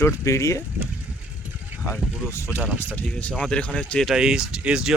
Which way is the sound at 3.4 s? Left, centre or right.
Centre.